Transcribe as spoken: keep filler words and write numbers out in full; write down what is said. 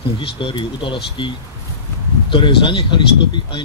Históriu udalostí, ktoré zanechali stopy aj